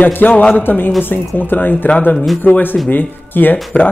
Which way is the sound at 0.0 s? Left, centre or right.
Left.